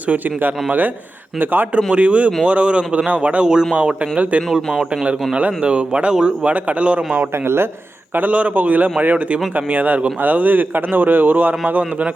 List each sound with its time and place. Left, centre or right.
0.4 s speech: right
1.7 s a man's voice: right
3.4 s a man's voice: centre
4.2 s a man's voice: right
4.5 s a man's voice: centre
5.4 s speech: right
6.5 s a man's voice: right
7.4 s speech: right
8.3 s a man's voice: right